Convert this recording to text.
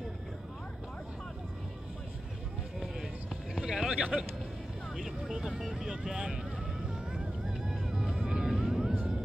I got it. Way to pull the full field, Jack.